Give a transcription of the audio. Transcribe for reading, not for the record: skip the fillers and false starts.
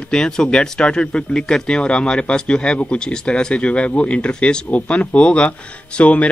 हैं। So get started पर click करते हैं और हमारे पास जो है वो कुछ इस तरह से जो है वो इंटरफेस ओपन होगा। सो मेरा